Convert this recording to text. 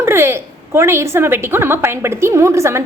3 கோண இருசம வெட்டிக்கும் நம்ம பயன்படுத்தி 3 சமன்.